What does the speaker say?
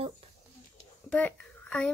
But I am.